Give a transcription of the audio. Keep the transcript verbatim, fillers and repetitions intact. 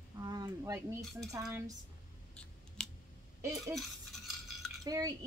um, like me sometimes. It, it's very